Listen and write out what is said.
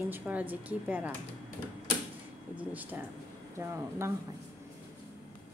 Change করা যে কী প্যারা, এই জিনিসটা যেন না হয়।